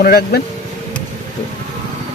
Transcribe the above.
মনে রাখবেন।